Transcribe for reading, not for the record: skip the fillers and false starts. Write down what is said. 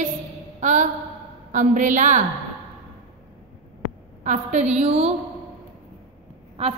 A umbrella. After you.